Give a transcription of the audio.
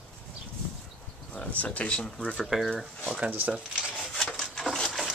Citation, roof repair, all kinds of stuff.